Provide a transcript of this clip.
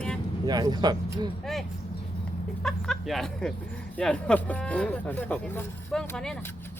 ย่านครับ เฮ้ย ย่าน ย่าน เออ เบิ่ง เห็นบ่ เบิ่งเขาเนี่ยน่ะ